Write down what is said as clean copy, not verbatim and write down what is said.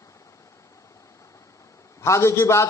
भाग्य की बात।